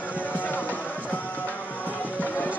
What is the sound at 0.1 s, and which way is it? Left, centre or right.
Music, left.